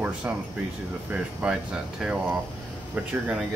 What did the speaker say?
Or some species of fish bites that tail off, but you're going to get